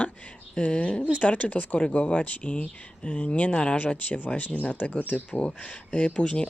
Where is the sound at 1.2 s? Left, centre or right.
Left.